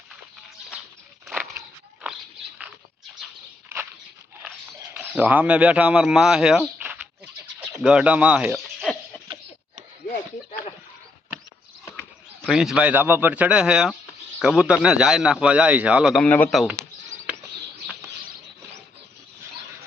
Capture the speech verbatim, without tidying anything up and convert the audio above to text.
તો સામે બેઠા અમાર માં હે, ગઢા માં હે. પ્રિન્સભાઈ ધાબા પર ચડે છે, કબૂતરને જાય નાખવા જાય છે. હાલો તમને બતાવું.